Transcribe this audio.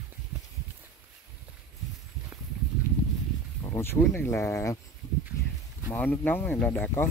Còn con suối này là mỏ nước nóng này là đã có.